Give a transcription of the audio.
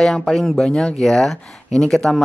Yang paling banyak ya. Ini kita.